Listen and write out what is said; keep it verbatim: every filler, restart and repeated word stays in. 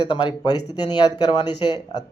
તમારી પરિસ્થિતિને યાદ કરવાની છે.